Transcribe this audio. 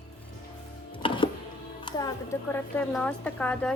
Так, декоративна ось така до.